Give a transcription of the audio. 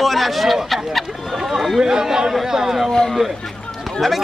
Let me